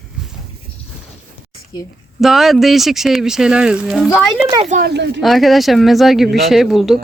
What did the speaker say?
Daha değişik şey bir şeyler yazıyor. Uzaylı mezarları. Arkadaşlar mezar gibi bir şey bulduk.